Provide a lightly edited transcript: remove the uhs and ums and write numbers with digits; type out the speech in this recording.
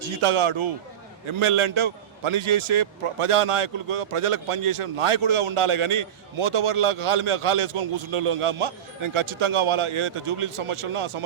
జీతగాడు. MLA అంటే పనిచేసే ప్రజానాయకులుగా, ప్రజలకు పనిచేసే నాయకుడిగా ఉండాలి. కానీ మోతవర్ల కాలు మీద కాలు వేసుకొని కూర్చుండే అమ్మ. నేను ఖచ్చితంగా వాళ్ళ ఏదైతే జూబ్లీ సమస్యలు ఆ సమస్య.